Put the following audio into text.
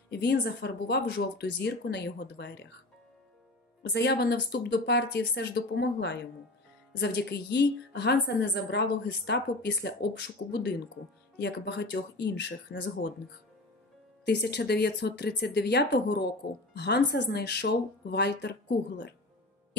Він зафарбував жовту зірку на його дверях. Заява на вступ до партії все ж допомогла йому. Завдяки їй Ганса не забрало гестапо після обшуку будинку, як багатьох інших незгодних. 1939 року Ганса знайшов Вальтер Куглер.